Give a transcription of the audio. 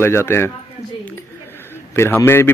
जाते हैं। जी। फिर हमें भी।